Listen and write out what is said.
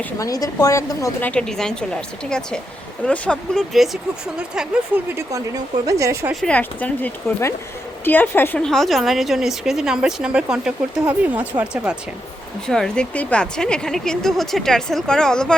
মানে ঈদের পরে একদম নতুন একটা ডিজাইন চলে আসছে, ঠিক আছে? এগুলো সবগুলো ড্রেসই খুব সুন্দর থাকবে। Full video continue করবেন। যারা সরাসরি আসতে চান ভিজিট করবেন TR fashion house. অনলাইনের জন্য স্ক্রিনে নাম্বার নাম্বার contact করতে হবে, ইমো হোয়াটসঅ্যাপ আছে। দেখতেই পাচ্ছেন এখানে কিন্তু হচ্ছে টার্সেল করা অল ওভার।